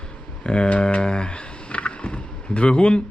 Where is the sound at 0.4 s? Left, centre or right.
Left.